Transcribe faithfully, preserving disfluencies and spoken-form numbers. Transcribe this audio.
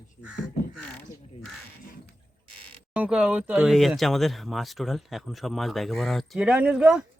তো এই হচ্ছে আমাদের মাছ টোটাল, এখন সব মাছ ব্যাগে ভরা হচ্ছে। কেডা আনিস গো?